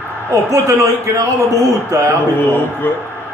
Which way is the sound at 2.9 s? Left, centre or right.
Left.